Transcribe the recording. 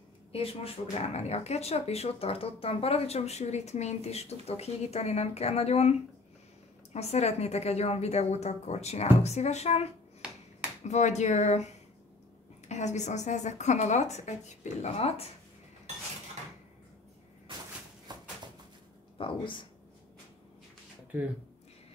És most fog rámenni a ketchup, és ott tartottam paradicsomsűrítményt is, tudtok hígítani, nem kell nagyon. Ha szeretnétek egy olyan videót, akkor csinálok szívesen. Vagy ehhez viszont szerzek kanalat, egy pillanat. Pauz. 2.